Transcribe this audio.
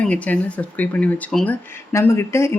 எங்கள் சேனலை சப்ஸ்கிரைப் பண்ணி வச்சுக்கோங்க. நம்மக்கிட்ட.